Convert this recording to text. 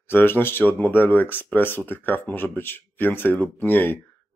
W zależności od modelu ekspresu tych kaw może być więcej lub mniej.